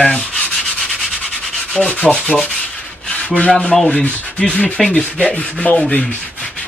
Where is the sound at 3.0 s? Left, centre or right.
Left.